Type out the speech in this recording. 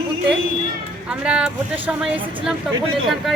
বুথে আমরা ভোটের সময় এসেছিলাম, তখন এখানকার।